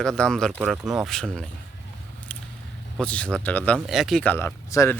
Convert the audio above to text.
টাকা দাম দর করার কোনো অপশন নেই। 25,000 টাকা দাম, একই কালার। চারিদিকে।